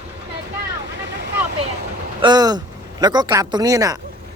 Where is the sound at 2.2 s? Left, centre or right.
Centre.